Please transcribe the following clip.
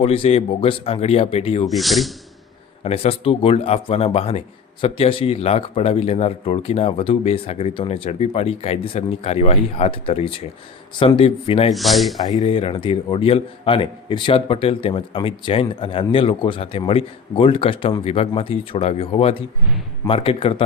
પોલીસે બોગસ આંગડિયા પેઢી ઊભી કરી અને સસ્તું ગોલ્ડ આપવાના બહાને 87 લાખ પડાવી લેનાર ટોળકીના વધુ બે સાગરીતોને ઝડપી પાડી કાયદેસરની કાર્યવાહી હાથ ધરી છે. સંદીપ વિનાયકભાઈ આહિરે રણધીર ઓડિયલ અને ઇરશાદ પટેલ તેમજ અમિત જૈન અને અન્ય લોકો સાથે મળી ગોલ્ડ કસ્ટમ વિભાગમાંથી છોડાવ્યો હોવાથી માર્કેટ કરતા.